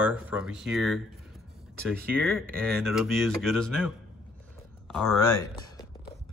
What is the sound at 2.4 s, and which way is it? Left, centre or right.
Speech, centre.